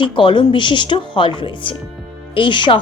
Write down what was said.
কলম বিশিষ্ট হল রয়েছে। এই।